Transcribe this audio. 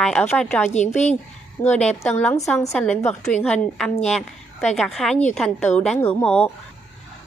Ở vai trò diễn viên, người đẹp từng lấn sân sang lĩnh vực truyền hình, âm nhạc và gặt hái nhiều thành tựu đáng ngưỡng mộ.